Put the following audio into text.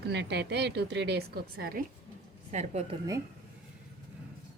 ఉన్నట్టయితే 2-3 డేస్కి ఒకసారి సరిపోతుంది.